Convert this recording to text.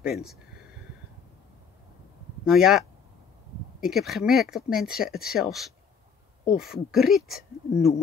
Bent. Nou ja, ik heb gemerkt dat mensen het zelfs off-grid noemen.